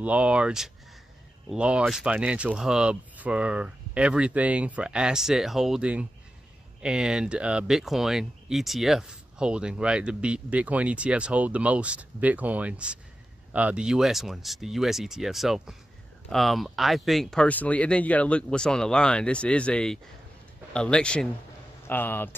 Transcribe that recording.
Large, large financial hub for everything, for asset holding and Bitcoin ETF holding, right? The Bitcoin ETFs hold the most Bitcoins, the US ones, the US ETF. So I think personally, and then you got to look what's on the line. This is a election